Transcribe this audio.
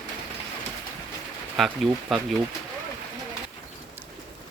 ผักยุบ ผักยุบ